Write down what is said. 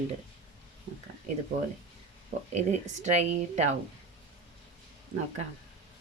നോക്കാം, ഇതുപോലെ. അപ്പോൾ ഇത് സ്ട്രൈറ്റ് ആവും. നോക്കാം.